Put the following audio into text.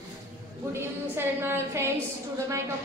Good evening, sir and my friends. Today my topic.